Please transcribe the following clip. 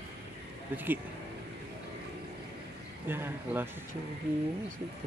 Rezeki. Ya, los. Kecil gini sih.